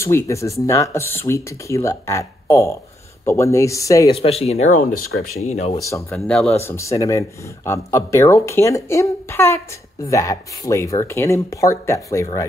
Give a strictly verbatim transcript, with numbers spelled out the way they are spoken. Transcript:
Sweet. This is not a sweet tequila at all. But when they say, especially in their own description, you know, with some vanilla, some cinnamon, um, a barrel can impact that flavor, can impart that flavor, I